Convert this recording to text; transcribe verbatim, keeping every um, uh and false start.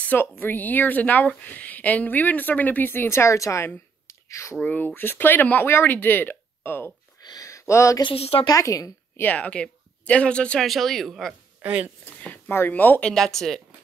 So for years and now we're, and we've been disturbing the peace the entire time. True. Just play the mod. We already did. Oh. Well, I guess we should start packing. Yeah, okay. That's what I was trying to tell you. All right, all right. My remote, and that's it.